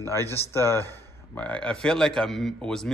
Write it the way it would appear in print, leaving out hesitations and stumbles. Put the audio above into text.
I felt like I was